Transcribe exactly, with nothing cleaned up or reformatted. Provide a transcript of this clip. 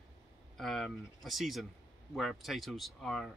um, a season where potatoes are.